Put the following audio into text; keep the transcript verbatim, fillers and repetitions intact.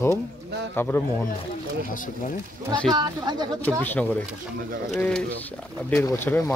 Home, তারপরে মোহন ভাই। হাসিক মানে? হাসিক চব্বিশ নগরে, এই দেড় বছরের।